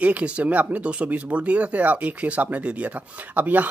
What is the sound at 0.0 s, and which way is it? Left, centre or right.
Speech, right.